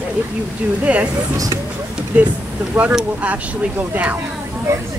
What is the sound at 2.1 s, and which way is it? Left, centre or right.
Speech, right.